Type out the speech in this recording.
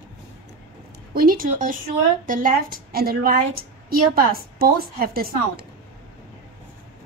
We need to assure the left and the right earbuds both have the sound.